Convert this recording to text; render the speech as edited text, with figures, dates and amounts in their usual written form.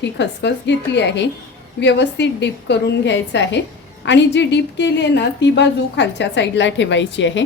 खसखस घेतली आहे, व्यवस्थित डीप करून घ्यायचं आहे आणि जी डीप केली आहे ना ती बाजू खालच्या साईडला ठेवायची आहे.